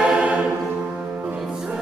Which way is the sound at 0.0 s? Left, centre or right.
Centre.